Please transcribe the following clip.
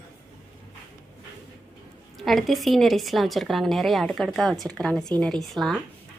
அடுத்து சீனரிஸ்லாம் வச்சுருக்குறாங்க. நிறைய அடுக்கடுக்காக வச்சுருக்குறாங்க சீனரிஸ்லாம்.